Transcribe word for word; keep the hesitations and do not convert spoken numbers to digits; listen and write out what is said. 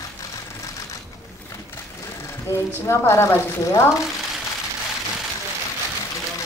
네, 중앙 바라봐 주세요.